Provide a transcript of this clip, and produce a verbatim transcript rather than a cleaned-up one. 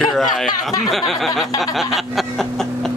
Here I am.